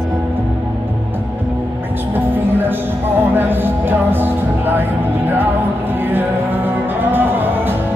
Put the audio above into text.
Makes me feel as small as dust lying down here.